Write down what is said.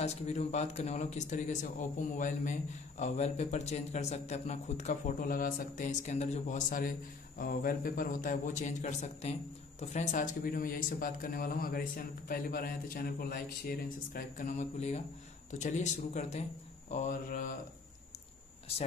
आज की वीडियो में बात करने वाला हूँ किस तरीके से ओप्पो मोबाइल में वॉलपेपर चेंज कर सकते हैं, अपना खुद का फ़ोटो लगा सकते हैं, इसके अंदर जो बहुत सारे वॉलपेपर होता है वो चेंज कर सकते हैं। तो फ्रेंड्स आज की वीडियो में यही सब बात करने वाला हूँ। अगर इस चैनल पर पहली बार आए हैं तो चैनल को like share and subscribe करना मत भूलिएगा। तो चलिए शुरू करते हैं और।